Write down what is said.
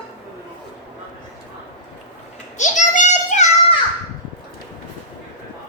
네가 왜 줘?